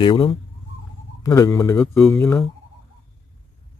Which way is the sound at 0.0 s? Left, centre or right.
Left.